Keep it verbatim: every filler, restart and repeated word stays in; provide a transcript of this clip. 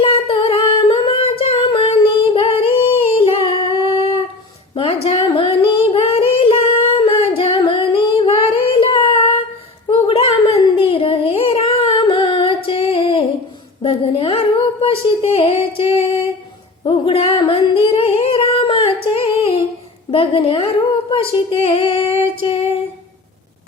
तो राम माझ्या मनी भरिला, माझ्या मनी भरिला, माझ्या मनी भरिला. उघडा मंदिर हे रामाचे, बघण्या रूप सीतेचे. उघडा मंदिर हे रामाचे, बघण्या रूप सीतेचे.